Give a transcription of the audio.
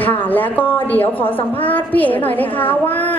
ค่ะแล้วก็เดี๋ยวขอสัมภาษณ์พี่เอ๋หน่อยนะคะว่า